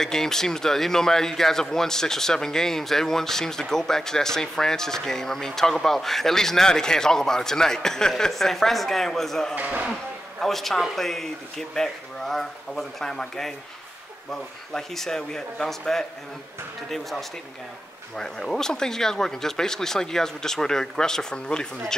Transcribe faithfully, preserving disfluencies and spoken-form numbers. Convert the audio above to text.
Game seems to, you know, no matter you guys have won six or seven games, everyone seems to go back to that Saint Francis game. I mean, talk about, at least now they can't talk about it tonight. Yeah, Saint Francis game was, uh, uh, I was trying to play to get back for real. I, I wasn't playing my game. But like he said, we had to bounce back, and today was our statement game. Right, right. What were some things you guys working? Just basically something you guys were just were the aggressor from really from the